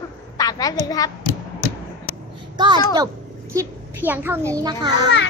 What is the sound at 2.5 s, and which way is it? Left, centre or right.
Speech, centre.